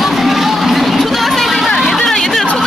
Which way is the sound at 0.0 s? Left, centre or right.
Centre.